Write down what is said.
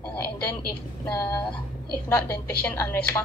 And then if not, then patient unresponsive.